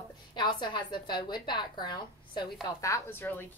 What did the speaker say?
It also has the faux wood background, so we thought that was really